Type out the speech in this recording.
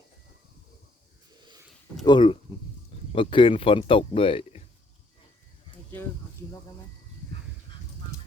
โอ้เมื่อคืนฝนตกด้วย ไม่เจอเขากินนกได้ไหม?